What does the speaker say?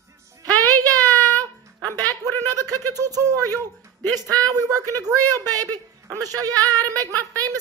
Hey y'all, I'm back with another cooking tutorial. This time we working the grill, baby. I'm gonna show y'all how to make my famous